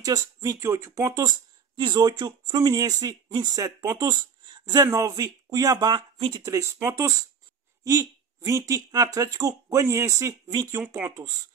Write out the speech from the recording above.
28 pontos, 18 Fluminense, 27 pontos, 19 Cuiabá, 23 pontos e 20 Atlético Goianiense, 21 pontos.